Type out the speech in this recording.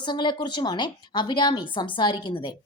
ദിവസങ്ങളെക്കുറിച്ചുമാണ് അഭിരാമി സംസാരിക്കുന്നത്.